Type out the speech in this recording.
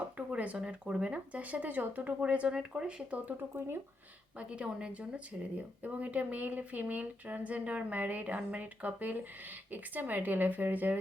সবটুকু রেজোনেট করবে না, যার সাথে যতটুকু রেজোনেট করে সে ততটুকুই নিও, বাকিটা অন্যের জন্য ছেড়ে দিও। এবং এটা male, female, transgender, married, unmarried couple, extra marital affair যারা।